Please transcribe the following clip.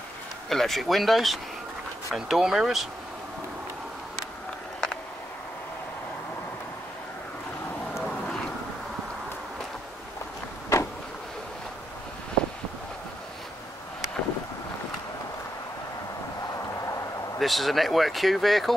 Electric windows and door mirrors. This is a Network Q vehicle.